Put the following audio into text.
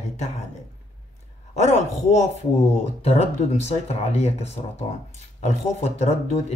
تعالى. أرى الخوف والتردد مسيطر عليك كسرطان، الخوف والتردد.